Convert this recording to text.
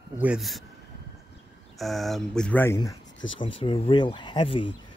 With rain. It's gone through a real heavy